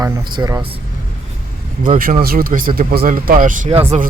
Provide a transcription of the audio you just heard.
В цей раз. Бо якщо на швидкості ти позалітаєш, я завжди.